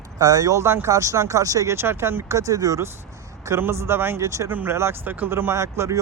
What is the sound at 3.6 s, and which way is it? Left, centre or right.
Speech, right.